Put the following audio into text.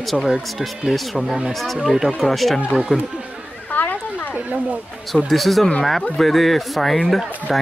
Of eggs displaced from their nests, later crushed and broken. So this is the map where they find.